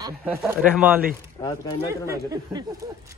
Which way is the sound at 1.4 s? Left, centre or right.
Centre.